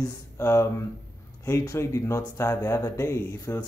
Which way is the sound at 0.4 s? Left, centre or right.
Left.